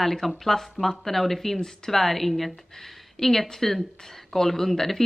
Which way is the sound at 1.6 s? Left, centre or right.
Centre.